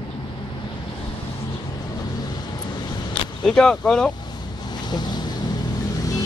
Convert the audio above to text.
Ikaw, kono?